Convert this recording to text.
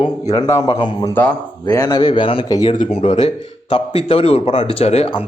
இரண்டாம் பாகம் வந்தால் வேணவே வேணான்னு கையெடுத்து கும்பிடுவார். தப்பி தவறி ஒரு படம் அடித்தார். அந்த